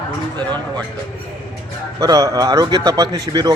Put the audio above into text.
म्हणून सर्वांना वाटतं. बरं, आरोग्य तपासणी शिबिर.